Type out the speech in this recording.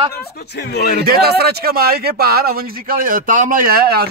Skočím, vole, Kde ta sračka má, jak je pár? A oni říkali, tamhle je. A já